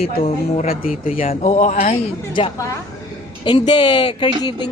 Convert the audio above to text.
Dito, mura dito yan. Oo, ay, Jack. Hindi, caregiving.